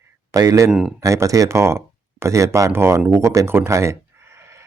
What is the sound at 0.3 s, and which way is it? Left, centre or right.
Speech, right.